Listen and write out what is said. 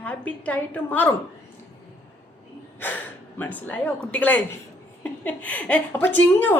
ഹാബിറ്റായിട്ട് മാറും. മനസ്സിലായോ കുട്ടികളെ? അപ്പൊ ചിങ്ങം.